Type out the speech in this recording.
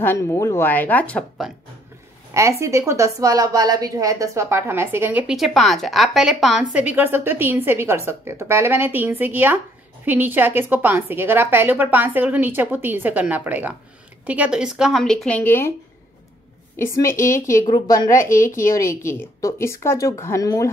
घनमूल वो आएगा 56। ऐसे देखो 10 वाला भी जो है 10वां पार्ट हम ऐसे करेंगे। पीछे 5 है, आप पहले 5 से भी कर सकते हो, 3 से भी कर सकते हो। तो पहले मैंने 3 से किया, फिर नीचे आके इसको 5 से किया। अगर आप पहले ऊपर 5 से करो तो नीचे आपको 3 से करना पड़ेगा, ठीक है। तो इसका हम लिख लेंगे, इसमें एक ये ग्रुप बन रहा है, एक ये और एक ये, तो इसका जो घनमूल।